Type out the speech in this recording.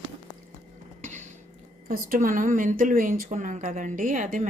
First మనం మెంతులు వేయించుకున్నాం కదండి, అది.